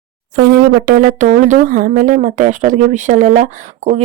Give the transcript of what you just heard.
Finally ಬಟ್ಟೆ ಎಲ್ಲ ತೊಳೆದು ಆಮೇಲೆ ಮತ್ತೆ ಅಷ್ಟೊತ್ತಿಗೆ ವಿಷಲೆಲ್ಲ ಕೂಗಿ.